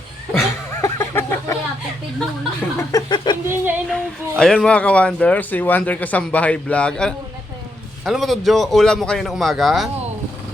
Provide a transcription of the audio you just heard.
Oo, kuya, tipid muna. Hindi niya inubos. Ayan mga ka-Wonder, si Wonder Kasambahay Vlog. Muna tayo. Ano mo to, Joe? Ulam mo kayo ng umaga? Oo.